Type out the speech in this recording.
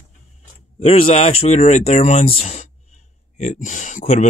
There's the actuator right there. Mine's quite a bit.